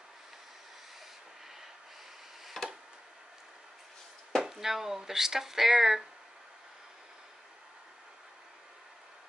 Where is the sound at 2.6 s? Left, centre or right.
Centre.